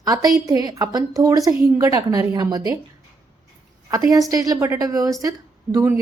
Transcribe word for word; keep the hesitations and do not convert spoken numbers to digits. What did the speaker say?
आता इथे आपण थोडंसं हिंग टाकणार ह्यामध्ये. आता ह्या स्टेजला बटाटा व्यवस्थित धुवून.